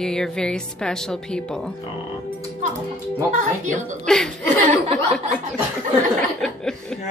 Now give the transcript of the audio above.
You're very special people. Aw. Well, thank you.